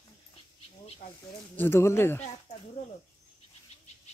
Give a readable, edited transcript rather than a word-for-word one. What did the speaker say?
জুতো খুলতে যা।